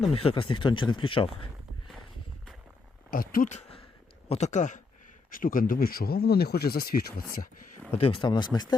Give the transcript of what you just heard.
Нам ніхто якраз ніхто нічого не включав. А тут отака штука, думаю, чого воно не хоче засвічуватися. Подивимось, там у нас майстерня.